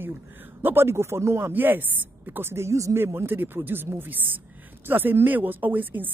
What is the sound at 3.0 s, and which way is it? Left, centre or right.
A woman's voice, right.